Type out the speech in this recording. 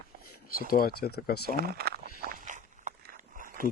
Ситуація така сама. Тут.